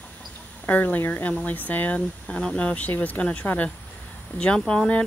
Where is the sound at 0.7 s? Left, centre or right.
Left.